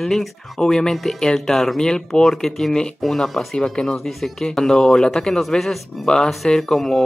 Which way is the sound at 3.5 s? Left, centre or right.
Centre.